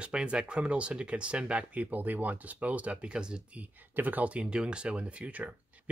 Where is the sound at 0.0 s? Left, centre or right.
Right.